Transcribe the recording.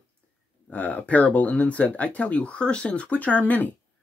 a parable and then said, I tell you, her sins, which are many,